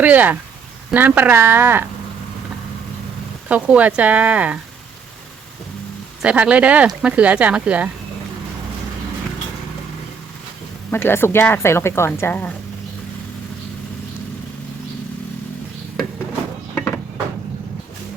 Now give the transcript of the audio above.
กลือ น้ำปลาร้า ข้าวคั่วจ้า ใส่ผักเลยเด้อมะเขือจ้ามะเขือ มะเขือสุกยากใส่ลงไปก่อนจ้า